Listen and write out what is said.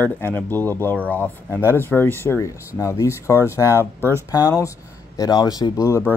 And it blew the blower off, and that is very serious. Now these cars have burst panels. It obviously blew the burst.